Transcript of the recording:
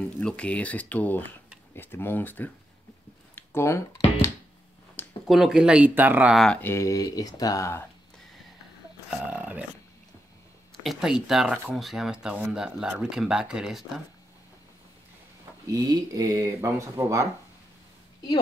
Lo que es este Monster con lo que es la guitarra, esta, a ver, esta guitarra, ¿cómo se llama esta onda? La Rickenbacker esta. Y vamos a probar. Y